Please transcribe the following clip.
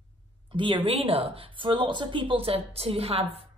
The arena for lots of people to have.